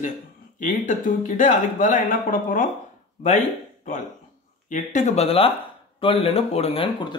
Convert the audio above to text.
8 தூக்கிட்டு அதுக்கு பதிலாக என்ன போட போகிறோம்? பை 12. 8க்கு பதிலாக 12ன்னு போடுங்கன்னு கொடுத்துருக்காங்க.